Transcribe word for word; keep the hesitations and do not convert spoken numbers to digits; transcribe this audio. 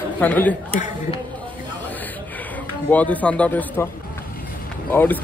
Finally बहुत ही शानदार test था। और इस।